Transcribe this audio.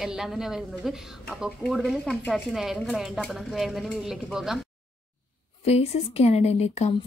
എല്ലാം തന്നെ വരുന്നത്. അപ്പോൾ കൂടുതൽ സംസാരിച്ച് നേരം കളയണ്ട. അപ്പോൾ നമുക്ക് വേഗം തന്നെ വീട്ടിലേക്ക് പോകാം. ഫേസസ് കാനഡേന്റെ.